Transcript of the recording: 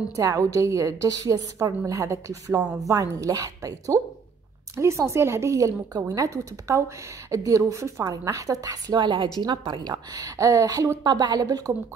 تاعو جاي شوية صفر من هذاك ال flan vanille اللي حطيته. L'essentiel هذه هي المكونات، وتبقاو ديروا في الفارينه حتى تحصلوا على عجينه طرية. حلوة الطابع على بالكم.